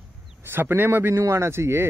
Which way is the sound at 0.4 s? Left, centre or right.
Right.